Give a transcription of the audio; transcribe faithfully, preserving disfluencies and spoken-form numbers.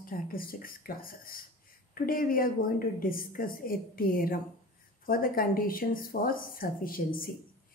Statistics classes. Today we are going to discuss a theorem for the conditions for sufficiency.